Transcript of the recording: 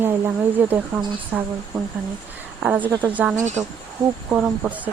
আইলাম। এই যে দেখো আমার ছাগল কোনখানে। আর আজকে তো জানোই তো খুব গরম পড়ছে।